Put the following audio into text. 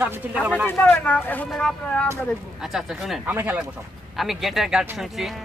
আপনি চিন্তা করবেন না। চিন্তা করেন না, এখন থেকে আপনারা আমরা দেখবো। আচ্ছা আচ্ছা শুনেন, আমরা খেয়াল রাখবো সব। আমি গেটের গার্ড শুনছি।